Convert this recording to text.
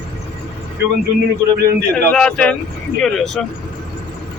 Yok, ben döndüğünü görebilirim diye biraz Zaten görüyorsun.